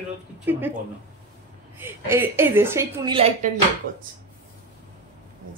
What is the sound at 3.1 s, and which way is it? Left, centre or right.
Speech, right.